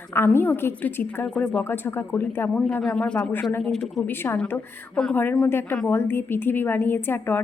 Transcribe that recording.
আমি ওকে একটু চিৎকার করে বকাঝকা করি, তেমনভাবে আমার বাবুসোনা কিন্তু খুবই শান্ত। ও ঘরের মধ্যে একটা বল দিয়ে পৃথিবী বানিয়েছে আর টর্চ।